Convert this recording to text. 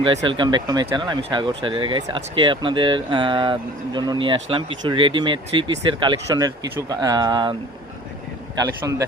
Guys, welcome back to my channel. আমি সাগর সারিয়ার। Guys, আজকে আপনাদের জন্য নিয়ে আসলাম কিছু রেডিমেড থ্রি পিসের কালেকশনের কিছু কালেকশন।